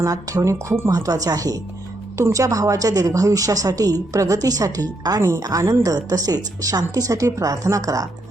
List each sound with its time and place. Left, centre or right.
0.0 s speech: right